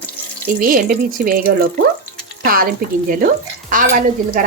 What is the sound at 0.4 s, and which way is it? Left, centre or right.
Speech, right.